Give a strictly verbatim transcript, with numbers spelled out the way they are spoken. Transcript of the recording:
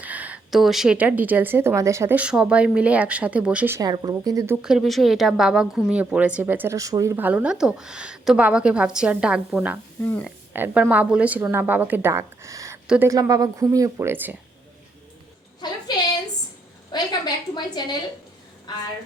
তো সেটা ডিটেলসে তোমাদের সাথে সবাই মিলে একসাথে বসে শেয়ার করব। কিন্তু দুঃখের বিষয় এটা, বাবা ঘুমিয়ে পড়েছে, বেচারার শরীর ভালো না তো, তো বাবাকে ভাবছি আর ডাকবো না। একবার মা বলেছিল না বাবাকে ডাক, তো দেখলাম বাবা ঘুমিয়ে পড়েছে। Hello friends, welcome back to my channel. R.